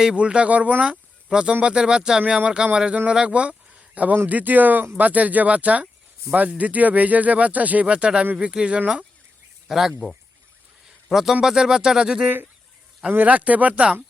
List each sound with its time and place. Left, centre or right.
0.0 s speech: centre
1.3 s speech: centre
9.6 s speech: centre
11.1 s speech: centre
13.1 s speech: right